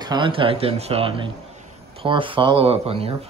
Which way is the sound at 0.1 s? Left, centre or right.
Centre.